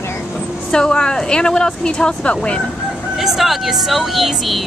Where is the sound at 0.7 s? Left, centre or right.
Centre.